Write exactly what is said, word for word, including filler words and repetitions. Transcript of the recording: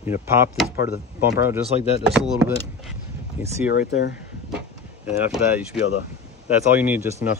You're gonna pop this part of the bumper out just like that, just a little bit. You can see it right there. And then after that, you should be able to, that's all you need, just enough